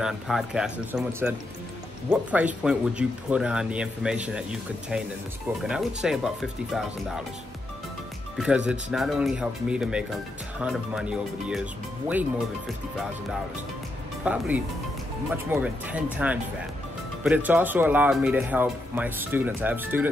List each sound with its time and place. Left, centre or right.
0.0 s speech: centre
8.4 s speech: centre
14.2 s speech: centre